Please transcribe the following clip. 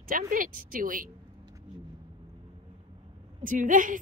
Dump it? Do we do this?